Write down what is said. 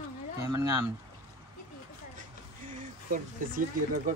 ให้มันงาม คนไปซิดอยู่แล้วก็